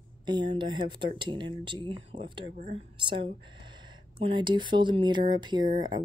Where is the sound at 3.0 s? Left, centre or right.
Right.